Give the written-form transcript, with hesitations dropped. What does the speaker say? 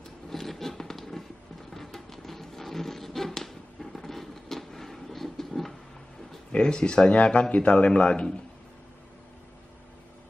Oke, sisanya akan kita lem lagi.